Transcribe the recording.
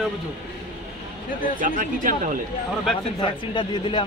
অভিযোগ। আপনারা কি চান তাহলে? আমরা ভ্যাকসিনটা দিয়ে দিলে।